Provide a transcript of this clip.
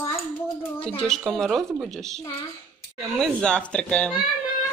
Буду. Ты Дедушка Мороз будешь? Да. Мы завтракаем.